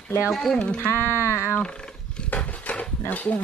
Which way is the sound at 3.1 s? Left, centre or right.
Left.